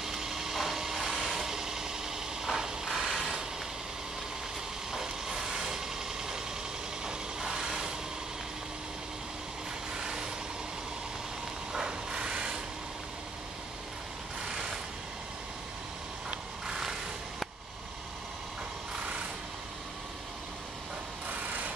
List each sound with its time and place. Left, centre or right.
0.0 s vehicle: centre
3.0 s a sound: centre
4.9 s vehicle: centre
9.9 s vehicle: centre
11.7 s a sound: right
16.6 s vehicle: centre